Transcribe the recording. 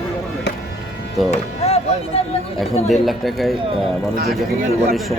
তো এখন 1.5 লাখ টাকায় মানুষজন যখন কুরবানির সময়।